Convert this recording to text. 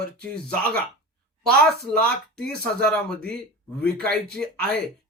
ची जागा 5,30,000मध्ये विकायची आहे.